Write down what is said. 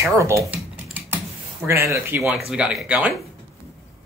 Terrible. We're gonna end it at P1 because we gotta get going.